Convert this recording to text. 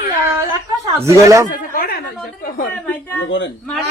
জিগাইলাম। করেন।